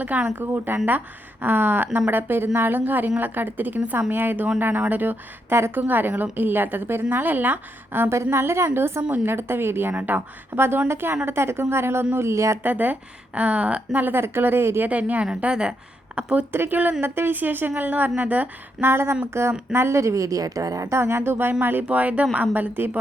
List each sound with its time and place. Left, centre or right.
0.0 s a woman's voice: right
5.5 s a woman's voice: right
5.8 s a woman's voice: right
8.1 s a woman's voice: right
9.9 s speech: right
10.8 s a woman's voice: right
12.6 s speech: right
14.0 s a woman's voice: right
14.8 s a woman's voice: right
16.5 s a woman's voice: right
18.8 s a woman's voice: right
20.7 s a woman's voice: right
21.8 s a woman's voice: right